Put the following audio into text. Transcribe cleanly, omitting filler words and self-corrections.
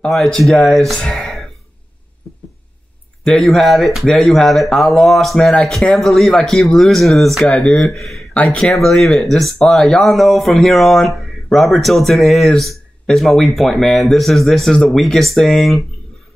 All right, you guys. There you have it. There you have it. I lost, man. I can't believe I keep losing to this guy, dude. I can't believe it. Just, all right, y'all know from here on, Robert Tilton is my weak point, man. This is the weakest thing.